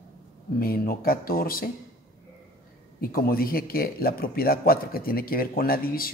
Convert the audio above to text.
Menos 14. Y como dije que la propiedad 4, que tiene que ver con la división,